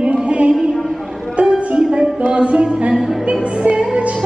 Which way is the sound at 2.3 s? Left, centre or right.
Right.